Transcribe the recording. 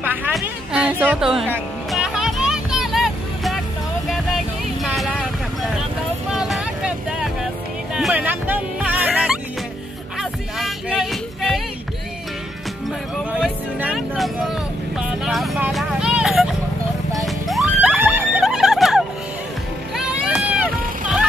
So to.